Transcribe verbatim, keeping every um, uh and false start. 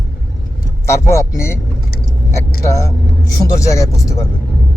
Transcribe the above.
তারপর আপনি একটা সুন্দর জায়গায় পৌঁছতে পারবেন।